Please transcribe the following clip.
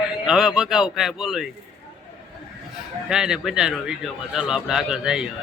હવે બગાવું કાંઈ બોલો કાંઈ ને બનાવ્યો વિડીયોમાં. ચાલો આપણે આગળ જઈએ હવે.